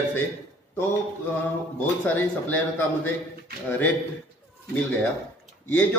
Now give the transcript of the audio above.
से, तो बहुत सारे सप्लायर का मुझे रेट मिल गया। ये जो।